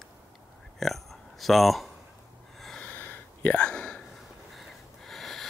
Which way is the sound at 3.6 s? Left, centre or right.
Centre.